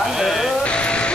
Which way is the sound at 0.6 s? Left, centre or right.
Centre.